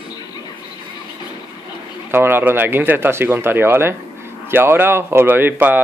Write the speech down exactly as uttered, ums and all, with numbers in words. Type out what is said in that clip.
Estamos en la ronda de quince, esta sí contaría, ¿vale? Y ahora os volvéis para